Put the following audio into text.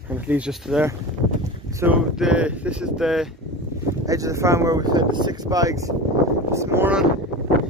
And it leads just to there. So this is the edge of the farm where we fed the 6 bags this morning.